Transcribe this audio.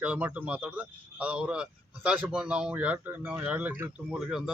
ಕೆಳಮಟ್ಟ ಮಾತಾಡ್ದೆ ಅವರ ಹತಾಶೆ ಬಂದು ನಾವು 2 ಲಕ್ಷ ತುಂಬಲಿಕ್ಕೆ ಅಂದ.